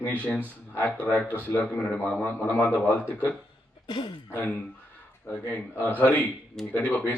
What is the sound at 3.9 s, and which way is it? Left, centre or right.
Speech, left.